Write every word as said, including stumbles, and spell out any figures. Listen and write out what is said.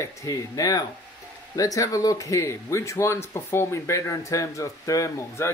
Here. Now, let's have a look here. Which one's performing better in terms of thermals?